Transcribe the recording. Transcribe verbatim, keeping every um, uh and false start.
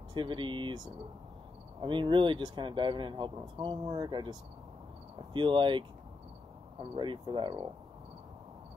Activities and I mean really just kind of diving in and helping with homework. I just I feel like I'm ready for that role.